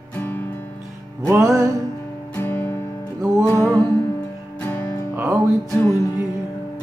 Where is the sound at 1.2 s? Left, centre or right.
Right.